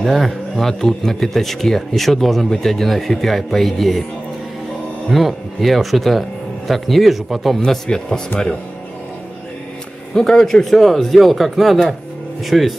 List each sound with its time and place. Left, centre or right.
0.0 s speech: centre
5.1 s speech: centre
10.1 s speech: centre